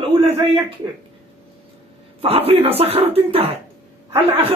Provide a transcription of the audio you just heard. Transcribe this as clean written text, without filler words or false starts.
الأولى زيك هيك. فحفرينا صخرت انتهت. هلا آخر.